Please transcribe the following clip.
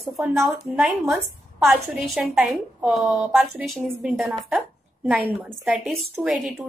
So for now 9 months parturition time, parturition is been done after 9 months, that is 282